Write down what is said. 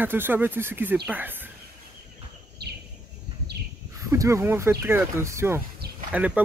Attention avec tout ce qui se passe. Vous devez vraiment faire très attention à ne pas.